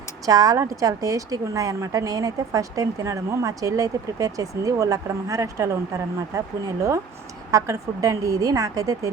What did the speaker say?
చాలా అంటే చాలా టేస్టీగా ఉన్నాయన్నమాట. నేనైతే ఫస్ట్ టైం తినడము. మా చెల్లి అయితే ప్రిపేర్ చేసింది. వాళ్ళు అక్కడ మహారాష్ట్రలో ఉంటారనమాట, పూణేలో. అక్కడ ఫుడ్ అండి ఇది. నాకైతే.